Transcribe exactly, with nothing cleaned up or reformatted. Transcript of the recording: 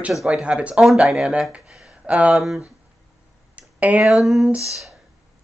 Which is going to have its own dynamic. Um, and.